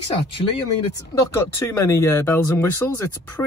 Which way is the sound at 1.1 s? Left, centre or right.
Centre.